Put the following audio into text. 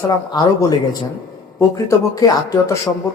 আরও বলে গেছেন, প্রকৃতপক্ষে আত্মীয়তার সম্পর্ক।